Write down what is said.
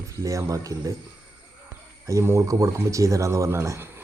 Fill ചെയ്യാൻ ബാക്കിയുണ്ട്. അതിന് മോൾക്ക് കൊടുക്കുമ്പോൾ ചെയ്തു തരാമെന്ന് പറഞ്ഞാണ്.